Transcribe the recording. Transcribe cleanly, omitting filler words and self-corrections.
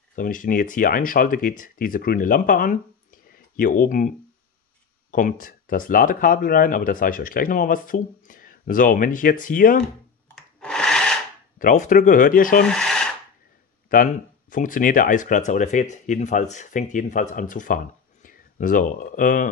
So, wenn ich den jetzt hier einschalte, geht diese grüne Lampe an. Hier oben kommt das Ladekabel rein, aber da sage ich euch gleich nochmal was zu. So, wenn ich jetzt hier drauf drücke, hört ihr schon, dann funktioniert der Eiskratzer oder fängt jedenfalls an zu fahren. So,